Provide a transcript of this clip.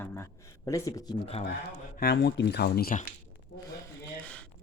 มา ก็เลยสิไปกินข้าว หาหมู่กินข้าวนี่ค่ะ